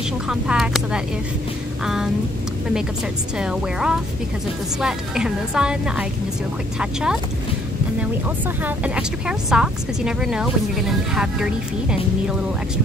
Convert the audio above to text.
Compact so that if my makeup starts to wear off because of the sweat and the sun, I can just do a quick touch-up. And then we also have an extra pair of socks because you never know when you're gonna have dirty feet and you need a little extra.